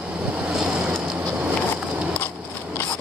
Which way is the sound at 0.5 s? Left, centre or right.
Centre.